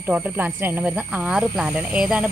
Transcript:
Total പ്ലാന്റ്സിന്റെ എണ്ണം വരുന്നത് 6 പ്ലാന്റാണ്. ഏതാണ്?